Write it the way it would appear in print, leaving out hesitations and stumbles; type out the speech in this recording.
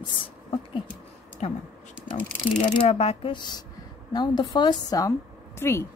Okay, come on. Now clear your abacus. Now the first sum, 3.